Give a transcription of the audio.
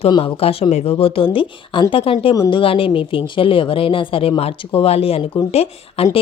అవకాశం ఇవ్వబోతోంది. అంతకంటే ముందుగానే మీ పింఛన్లు ఎవరైనా సరే మార్చుకోవాలి అనుకుంటే, అంటే